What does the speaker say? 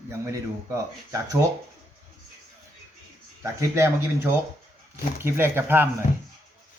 ยังไม่ได้ดูก็จากโช้ค จากคลิปแรกเมื่อกี้เป็นโช้คคลิปแรกจะพร่ำหน่อย